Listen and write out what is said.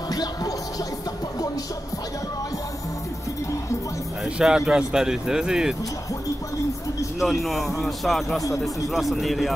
Short Rasta this, you see it? No, I'm a short Rasta, this is Rasta Neely.